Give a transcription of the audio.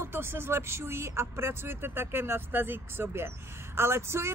To se zlepšují a pracujete také na vztazích k sobě. Ale co je